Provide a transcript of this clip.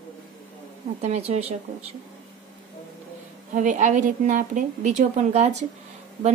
તમે જોઈ શકો છો. હવે આવી રીતના આપણે બીજો પણ ગાજ.